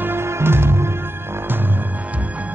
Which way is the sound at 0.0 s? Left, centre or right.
Right.